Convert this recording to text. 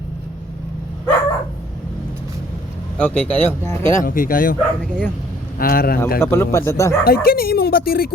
Okay kayo. Okay na. Okay kayo. Okay na kayo. Arang Makapalupad na ta. Ay kini imong battery.